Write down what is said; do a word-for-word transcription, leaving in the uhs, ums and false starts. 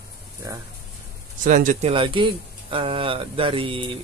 Ya. Selanjutnya lagi uh, dari.